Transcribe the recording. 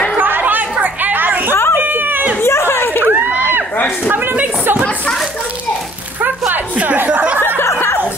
Crock pot forever. Oh, yay! I'm going to make so much crock pot stuff.